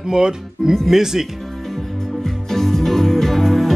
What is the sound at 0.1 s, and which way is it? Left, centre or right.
Speech, right.